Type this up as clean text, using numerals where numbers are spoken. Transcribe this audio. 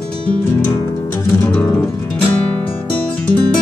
(no speech)